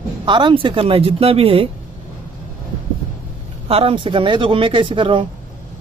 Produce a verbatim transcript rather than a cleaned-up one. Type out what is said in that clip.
आराम से करना है, जितना भी है आराम से करना है। देखो मैं कैसे कर रहा हूँ।